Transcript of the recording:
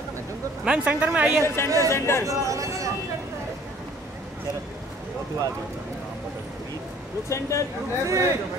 Ma'am centre में आइए। Centre centre. Look centre.